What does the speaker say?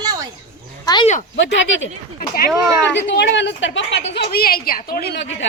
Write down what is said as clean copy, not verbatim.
હાલો બધા દીધે. ઉપરથી તોડવાનું જ તાર પપ્પા તો જો વહી ગયા, તોડી ન દીધા.